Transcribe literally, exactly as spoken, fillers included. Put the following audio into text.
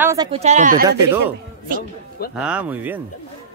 Vamos a escuchar a, a los ¿Completaste todo? dirigentes. Sí. Ah, muy bien.